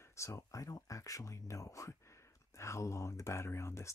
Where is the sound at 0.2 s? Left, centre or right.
Left.